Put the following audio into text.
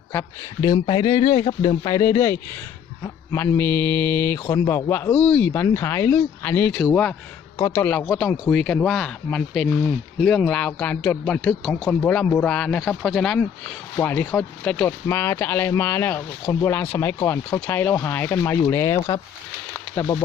ครับ ดื่มไปเรื่อยๆครับดื่มไปเรื่อยๆมันมีคนบอกว่า เอ้ย มันหายหรืออันนี้ถือว่าเราก็ต้องคุยกันว่ามันเป็นเรื่องราวการจดบันทึกของคนโบราณโบราณนะครับ เพราะฉะนั้นกว่าที่เขาจะจดมาจะอะไรมาเนี่ยคนโบราณสมัยก่อนเขาใช้แล้วหายกันมาอยู่แล้วครับ แต่